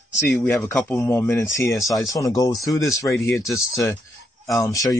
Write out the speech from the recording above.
See, we have a couple more minutes here, so I just want to go through this right here just to show you.